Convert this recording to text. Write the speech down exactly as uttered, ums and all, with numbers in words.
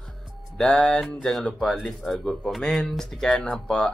Dan jangan lupa leave a good comment. Pastikan hampa.